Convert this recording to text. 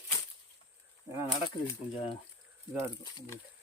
ஏன்னா நடக்கிறது கொஞ்சம் இதாக இருக்கும் உங்களுக்கு.